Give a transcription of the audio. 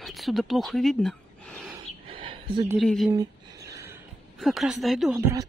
Отсюда плохо видно за деревьями. Как раз дойду обратно.